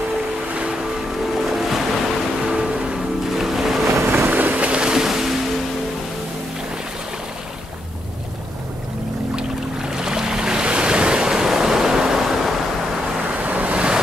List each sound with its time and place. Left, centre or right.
1.7 s ocean: centre
2.4 s vehicle: centre
3.3 s boat: centre
4.3 s boat: right; by 5.3 s centre
9.9 s waves: centre
13.3 s waves: right